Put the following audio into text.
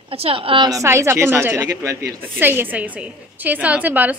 अच्छा, साइज आपको मिल जाएगा 6 साल से लेकर 12 ईयर्स तक। सही है, सही है, सही है। 6 साल से 12।